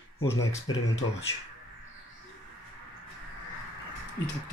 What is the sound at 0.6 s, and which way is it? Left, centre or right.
Speech, left.